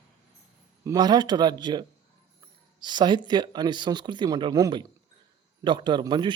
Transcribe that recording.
महाराष्ट्र राज्य साहित्य आणि संस्कृती मंडळ, मुंबई, डॉक्टर मंजुषा.